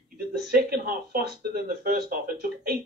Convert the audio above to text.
He did the second half faster than the first half and took 8